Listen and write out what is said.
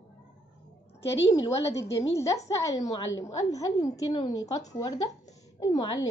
كريم الولد الجميل ده سأل المعلم وقال له: هل يمكنني قطف وردة؟ المعلم.